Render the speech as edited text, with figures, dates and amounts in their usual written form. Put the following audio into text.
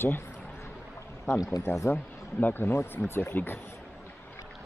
Dar nu contează, dacă nu, nu ți-e frig.